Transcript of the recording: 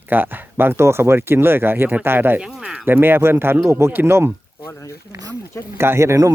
ก็บางตัวเขาบ่ได้กินเลยก็เฮ็ดให้ตายได้ และแม่เพิ่นถ้าลูกบ่กินนม ก็เฮ็ดให้นม